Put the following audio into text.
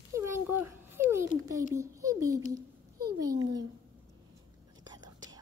Hey, Wrangler. Hey, baby. Hey, baby. Hey, Wrangler. Look at that little tail.